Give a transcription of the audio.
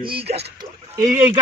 এই।